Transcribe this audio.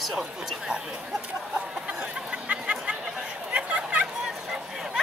笑不简单。